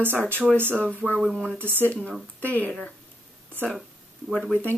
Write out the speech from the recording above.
That's our choice of where we wanted to sit in the theater. So, what did we think?